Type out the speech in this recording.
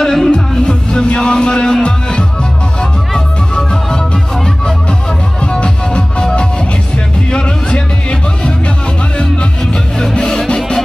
Bıktım yalanlarından. İstemiyorum seni, bıktım yalanlarından, bıktım.